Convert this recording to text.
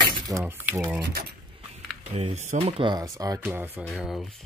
Stuff for a summer class, art class I have.